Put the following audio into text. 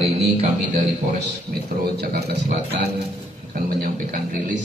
Ini kami dari Polres Metro Jakarta Selatan akan menyampaikan rilis.